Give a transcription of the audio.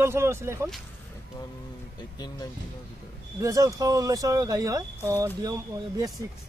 কিমান চনৰ আছিলে এখন? এখন 18-19ৰ ভিতৰত। 2018-19ৰ গাড়ী হয়, ডিঅ' BS6।